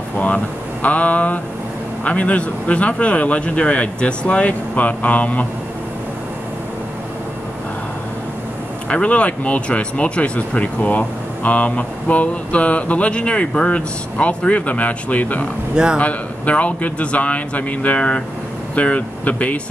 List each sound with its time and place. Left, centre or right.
0.8 s a sound: left
2.0 s speech: left
8.8 s speech: left
15.7 s speech: centre
16.0 s speech: left